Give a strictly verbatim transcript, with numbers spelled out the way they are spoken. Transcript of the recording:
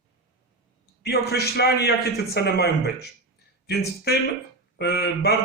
I określanie, jakie te cele mają być. Więc w tym bardzo